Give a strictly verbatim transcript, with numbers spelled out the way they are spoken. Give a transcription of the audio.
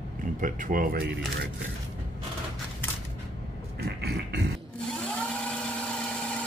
And put twelve eighty right there.